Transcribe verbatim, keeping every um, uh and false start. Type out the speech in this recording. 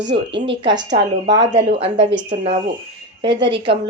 ఇన్ని కష్టాలు, బాధలు అనుభవిస్తున్నావు. పేదరికంలో.